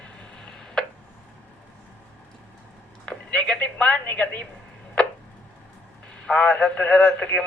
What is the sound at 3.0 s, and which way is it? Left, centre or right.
A woman's voice, centre.